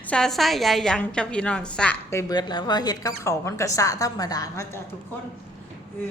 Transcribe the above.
ซาไส้ยายยังจ้ะพี่น้องสะไปเบิดแล้วเพราะเฮ็ดกับเขาวมันก็สะธรรมดาเนาะจ้ะทุกคน